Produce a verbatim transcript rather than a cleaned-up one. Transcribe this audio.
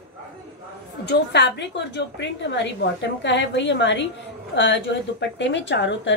जो फैब्रिक और जो प्रिंट हमारी बॉटम का है वही हमारी जो है दुपट्टे में चारों तरफ।